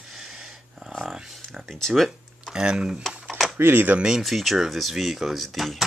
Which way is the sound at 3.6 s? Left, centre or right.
Right.